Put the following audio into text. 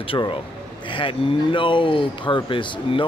Turturro had no purpose, no.